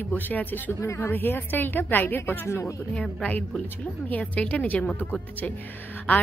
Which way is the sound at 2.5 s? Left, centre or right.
Left.